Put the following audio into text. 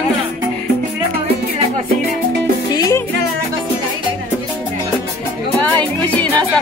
Mira, en la cocina. Sì? Mira la cocina, mira, mira. Ah, in cucina sta.